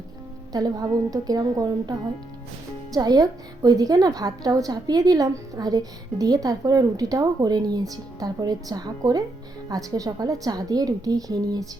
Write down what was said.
তাহলে ভাবুন তো কিরম গরমটা হয়। যাই হোক, ওইদিকে না ভাতটাও চাপিয়ে দিলাম, আর দিয়ে তারপরে রুটিটাও করে নিয়েছি। তারপরে চা করে আজকে সকালে চা দিয়ে রুটিই খেয়ে নিয়েছি।